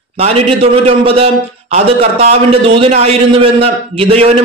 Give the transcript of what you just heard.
499. അത് കർത്താവിന്റെ ദൂതനായിരുന്നുവെന്ന് ഗിദെയോന്.